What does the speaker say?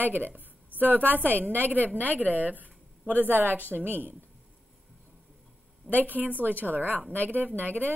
Negative. So if I say negative, negative, what does that actually mean? They cancel each other out. Negative, negative.